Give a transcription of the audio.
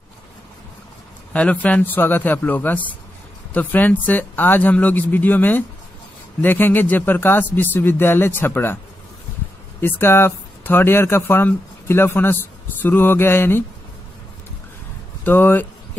Hello friends, स्वागत है आप लोगों का। तो फ्रेंड्स, आज हम लोग इस वीडियो में देखेंगे जयप्रकाश विश्वविद्यालय छपरा, इसका थर्ड ईयर का form fill up होना शुरू हो गया है। यानी तो।